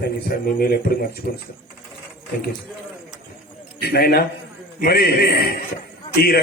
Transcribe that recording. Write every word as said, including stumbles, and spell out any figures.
Thank you sir. మీ మేలు ఎప్పుడు మర్చిపోను sir. Thank you sir. నాయనా, మరి ఈ.